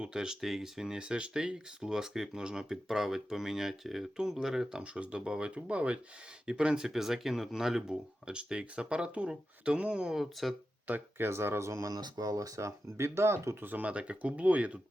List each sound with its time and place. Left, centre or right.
0.0 s speech: centre
4.8 s speech: right; by 7.9 s centre
8.3 s speech: centre
10.2 s speech: centre
10.8 s speech: right
11.3 s speech: right
13.7 s speech: right
13.9 s speech: right